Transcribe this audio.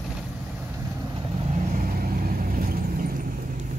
(no speech)